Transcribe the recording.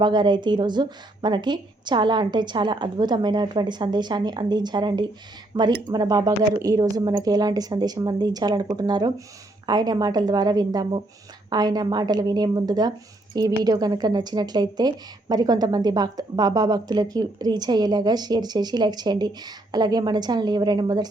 బాబాగారు అయితే ఈరోజు మనకి చాలా అంటే చాలా అద్భుతమైనటువంటి సందేశాన్ని అందించారండి. మరి మన బాబాగారు ఈరోజు మనకి ఎలాంటి సందేశం అందించాలనుకుంటున్నారో ఆయన మాటల ద్వారా విందాము. ఆయన మాటలు వినే ముందుగా ఈ వీడియో కనుక నచ్చినట్లయితే మరికొంతమంది బాబా భక్తులకి రీచ్ అయ్యేలాగా షేర్ చేసి లైక్ చేయండి. అలాగే మన ఛానల్ ఎవరైనా మొదటి